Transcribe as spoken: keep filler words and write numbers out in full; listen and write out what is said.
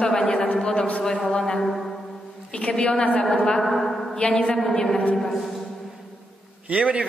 Nad plodom svojho lona. I keby ona zabudla, ja nezabudnem na teba. Here.